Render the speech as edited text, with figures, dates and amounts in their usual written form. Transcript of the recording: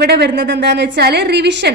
ഇവിടെ വരുന്നത് എന്താന്ന് വെച്ചാൽ റിവിഷൻ.